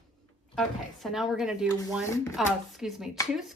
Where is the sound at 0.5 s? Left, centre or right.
Centre.